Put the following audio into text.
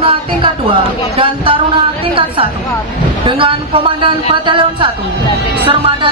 Tingkat 2 dan Taruna tingkat 1 dengan Komandan Batalion 1 Sermada.